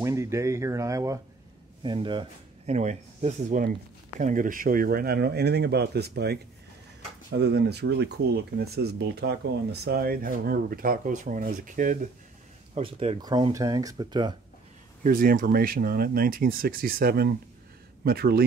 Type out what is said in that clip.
Windy day here in Iowa, and anyway, this is what I'm kind of going to show you right now. I don't know anything about this bike other than it's really cool looking. It says Bultaco on the side. I remember Bultacos from when I was a kid. I always thought they had chrome tanks, but here's the information on it. 1967 Metrolina.